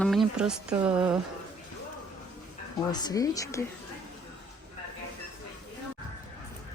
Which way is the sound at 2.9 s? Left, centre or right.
Centre.